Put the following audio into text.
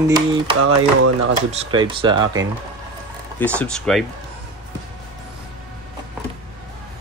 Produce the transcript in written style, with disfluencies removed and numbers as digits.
Hindi pa kayo nakasubscribe sa akin, please subscribe.